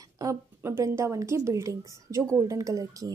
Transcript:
वृंदावन की बिल्डिंग्स जो golden colour की हैं।